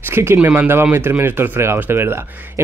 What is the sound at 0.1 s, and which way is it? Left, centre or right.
Speech, right.